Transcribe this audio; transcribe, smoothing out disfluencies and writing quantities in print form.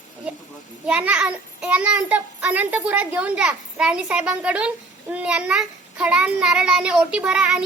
यांना अनंतपुरात घेऊन जा. राणी साहेबांकडून यांना खडा नारळाने ओटी भरा आणि.